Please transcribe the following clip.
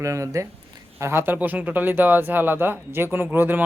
মধ্যে। আর হাতার পোষণ টোটালি দেওয়া আছে আলাদা, যে কোনো গ্রোথের।